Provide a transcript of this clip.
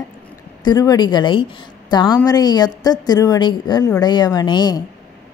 திருவடிகளை தாமரையொத்த திருவடிகளுடையவனே.